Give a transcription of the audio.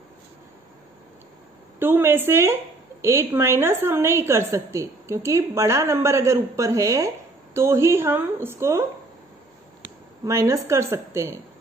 2 में से 8 माइनस हम नहीं कर सकते, क्योंकि बड़ा नंबर अगर ऊपर है तो ही हम उसको माइनस कर सकते हैं।